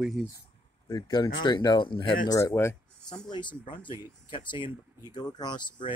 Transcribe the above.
They've got him straightened out and heading the right way. Someplace in Brunswick kept saying you go across the bridge.